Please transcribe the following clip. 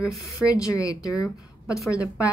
Refrigerator, but for the